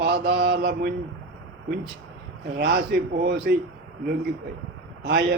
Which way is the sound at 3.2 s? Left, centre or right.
Right.